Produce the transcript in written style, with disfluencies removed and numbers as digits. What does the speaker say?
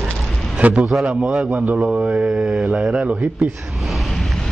Se puso a la moda cuando la era de los hippies.